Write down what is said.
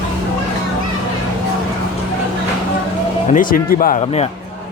อันนี้ชิ้นกี่บาทครับเนี่ย?